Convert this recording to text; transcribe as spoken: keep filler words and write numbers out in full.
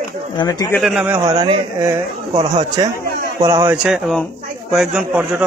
এখানে টিকিটের নামে হয়রানি করা হচ্ছে করা হয়েছে এবং কয়েকজন পর্যটক।